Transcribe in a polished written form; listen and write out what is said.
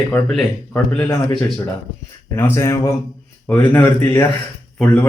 കുഴപ്പമില്ലേ കുഴപ്പമില്ലല്ലോ എന്നൊക്കെ ചോദിച്ചുവിടാ. പിന്നെ കുറച്ച് കഴിയുമ്പം ഒരു നിവർത്തിയില്ല, ഫുള്ള്.